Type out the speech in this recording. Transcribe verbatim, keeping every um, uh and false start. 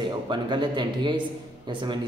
Open कर लेते हैं, ठीक है। जैसे मैं।